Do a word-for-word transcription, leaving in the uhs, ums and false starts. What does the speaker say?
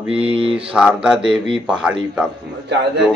अभी शारदा देवी पहाड़ी पर हूँ। जो।